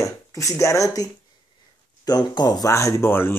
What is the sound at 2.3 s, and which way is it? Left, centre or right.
Speech, left.